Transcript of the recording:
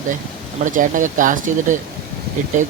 അതെ, നമ്മുടെ ചേട്ടനൊക്കെ കാസ്റ്റ് ചെയ്തിട്ട് ഇട്ടേക്ക്.